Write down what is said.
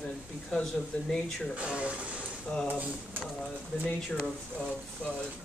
Because of the nature of